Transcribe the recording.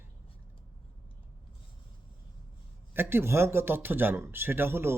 একটি ভয়ঙ্কর তথ্য জানুন, সেটা হলো